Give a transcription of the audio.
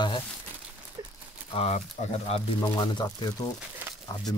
है। आप अगर आप भी मंगवाना चाहते हो तो आप भी।